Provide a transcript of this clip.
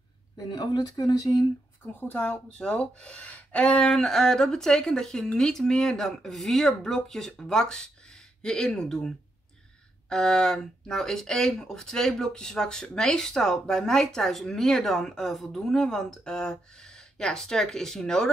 Ik weet niet of jullie het kunnen zien. Of ik hem goed hou. Zo. En dat betekent dat je niet meer dan 4 blokjes wax hierin moet doen. Nou is 1 of 2 blokjes wax meestal bij mij thuis meer dan voldoende. Want ja, sterkte is niet nodig.